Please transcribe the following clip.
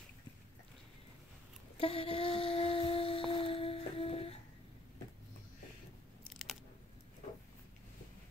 Ta-da!